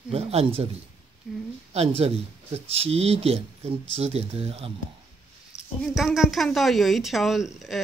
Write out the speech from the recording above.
我们按这里，按这里，这起点跟支点都要按摩。我们刚刚看到有一条。